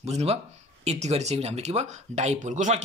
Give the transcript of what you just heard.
बुझ्नुभयो? यति गरिसकेपछि हाम्रो के भयो? डाइपोलको सकियो।